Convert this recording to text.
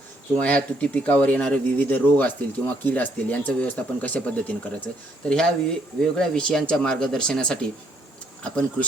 किंवा ह्या तुती पिकावर येणारे विविध रोग असतील किंवा कीड असतील यांचं व्यवस्थापन कशा पद्धतीने करायचं, तर ह्या वेगवेगळ्या विषयांच्या मार्गदर्शनासाठी आपण कृषी.